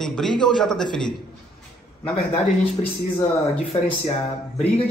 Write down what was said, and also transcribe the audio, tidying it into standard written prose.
Tem briga ou já está definido? Na verdade, a gente precisa diferenciar briga.